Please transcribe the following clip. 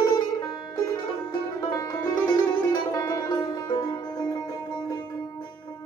(no speech)